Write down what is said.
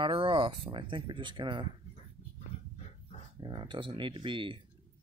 Her off, and I think we're just gonna, you know, it doesn't need to be.